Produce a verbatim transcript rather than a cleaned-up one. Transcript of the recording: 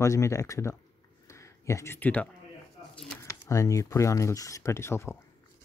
Why is it made the X with that? Yeah, just do that. And then you put it on, it'll just spread itself out.